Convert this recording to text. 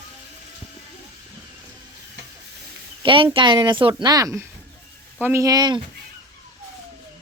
แกงไก่เลยนะ สดน้ำ พอมีแฮง